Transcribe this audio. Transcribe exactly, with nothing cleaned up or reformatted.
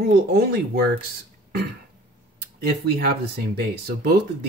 Rule only works if we have the same base. So both of